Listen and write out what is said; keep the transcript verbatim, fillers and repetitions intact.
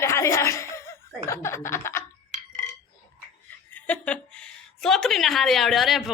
હારી આવડે. છોકરીને હારી આવડે. અરે.